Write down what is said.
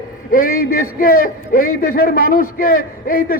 এই দেশকে, এই দেশের মানুষকে, এই দেশ।